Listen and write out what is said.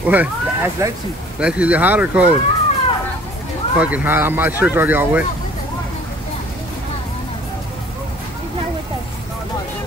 What? Ask Lexi. Lexi, is it hot or cold? Fucking hot. My shirt's already all wet. He's not with us.